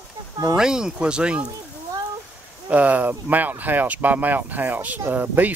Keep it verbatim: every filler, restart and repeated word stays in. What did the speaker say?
Marine cuisine, uh, Mountain House by Mountain House, uh, beef.